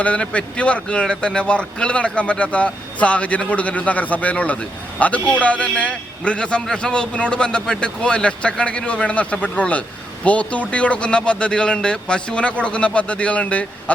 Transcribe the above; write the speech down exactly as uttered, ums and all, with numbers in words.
തന്നെ പെറ്റി വർക്കുകളുടെ തന്നെ വർക്കുകൾ നടക്കാൻ പറ്റാത്ത സാഹചര്യം കൊടുങ്ങല്ലൂർ നഗരസഭയിലുള്ളത്. അത് കൂടാതെ തന്നെ മൃഗസംരക്ഷണ വകുപ്പിനോട് ബന്ധപ്പെട്ട് ലക്ഷക്കണക്കിന് രൂപയാണ് നഷ്ടപ്പെട്ടിട്ടുള്ളത്. പോത്തുകുട്ടി കൊടുക്കുന്ന പദ്ധതികളുണ്ട്, പശുവിനെ കൊടുക്കുന്ന പദ്ധതികളുണ്ട്.